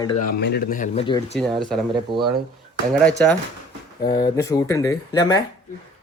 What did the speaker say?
അമ്മേന്റെ അടുത്ത് ഹെൽമെറ്റ് മേടിച്ച് ഞാനൊരു സ്ഥലം വരെ പോവാണ്. എങ്ങടാ വെച്ചാ ഇന്ന് ഷൂട്ടുണ്ട് അല്ലേ അമ്മേ?